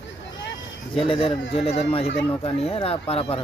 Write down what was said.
জেলেদের মাঝিদের নৌকা নিয়ে এরা পারাপার।